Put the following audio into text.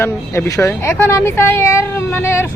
এ বিষয়ে এখন আমি চাই এর মানে এর।